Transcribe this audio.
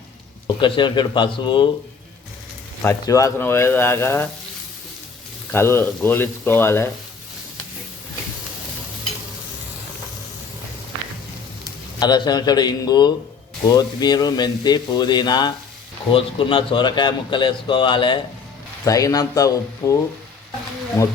ఒక చెంచాడు పసుపు, పచ్చివాసన పోయేదాకా గోలించుకోవాలి. అర చెంచాడు ఇంగు, కొత్తిమీర, మెంతి, పుదీనా, కోసుకున్న సొరకాయ ముక్కలు వేసుకోవాలి. తగినంత ఉప్పు.